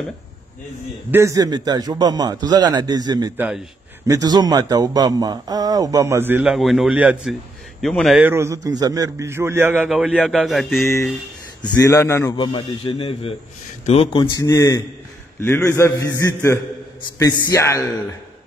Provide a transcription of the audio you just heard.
Deuxième étage, Obama. Tozaka na deuxième étage. Mais tozomata Obama. Ah, Obama zela kokende olia te. Yo mona hero ozotungisa mare Bijou, olia kaka, olia kaka te. Zela nano Obama de Genève. Tozocontinue. Lelo eza visite spéciale.